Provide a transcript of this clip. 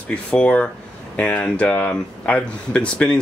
Before, and I've been spinning.